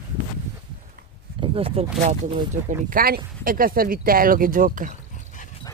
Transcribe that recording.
E questo è il prato dove giocano i cani e questo è il vitello che gioca.